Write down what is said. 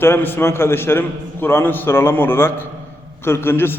Müslüman kardeşlerim, Kur'an'ın sıralama olarak 40.